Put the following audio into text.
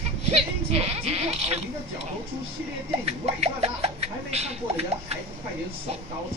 没错，极获好评的角头出系列电影外传啦！还没看过的人还不快点手刀。